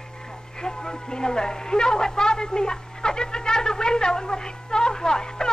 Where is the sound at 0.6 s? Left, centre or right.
Left.